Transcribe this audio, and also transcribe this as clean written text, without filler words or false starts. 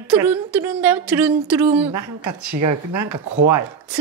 トゥルントゥルンだよ、トゥルントゥルン。なんか違う、なんか怖い。